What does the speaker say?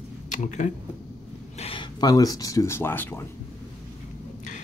Okay. Finally, let's just do this last one.